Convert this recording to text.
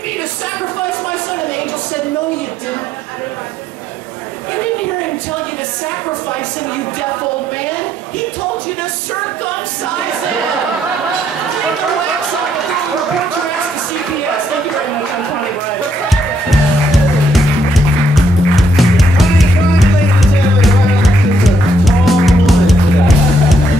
Me to sacrifice my son? And the angel said, no, you didn't. You didn't hear him tell you to sacrifice him, you deaf old man. He told you to circumcise him. Take the wax off before we report your ass to CPS. Thank you very much. I'm Connie Bryant. Connie Bryant, ladies and gentlemen, wow, she's a tall woman today.